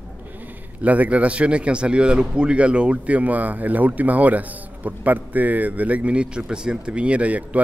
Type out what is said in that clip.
Las declaraciones que han salido a la luz pública en las últimas horas por parte del exministro, el presidente Piñera, y actual